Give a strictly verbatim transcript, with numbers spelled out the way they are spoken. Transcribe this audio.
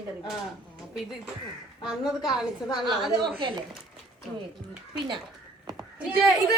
ആ. അപ്പൊ ഇത് ഇത് അന്നത് കാണിച്ചതാണ്. അത് ഓക്കെ അല്ലേ? ഉം. പിന്നെ ഇത് ഇത്.